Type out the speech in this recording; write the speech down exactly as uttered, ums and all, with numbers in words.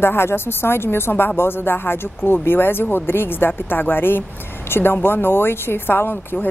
Da Rádio Assunção, Edmilson Barbosa, da Rádio Clube, o Ezio Rodrigues, da Pitaguari, te dão boa noite e falam que o